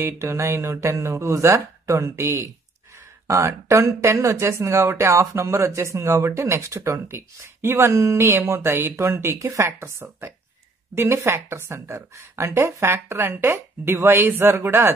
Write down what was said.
8, 9, 10, 2 are 20. 10 వచ్చేసింది కాబట్టి, half number వచ్చేసింది కాబట్టి నెక్స్ట్ 20. ఇవన్నీ ఏమవుతాయి? 20కి ఫ్యాక్టర్స్ అవుతాయి. దీన్ని ఫ్యాక్టర్స్ అంటారు. అంటే ఫ్యాక్టర్ అంటే డివైజర్ కూడా.